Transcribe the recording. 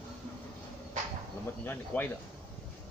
Lomot nyonya ni kuai dah.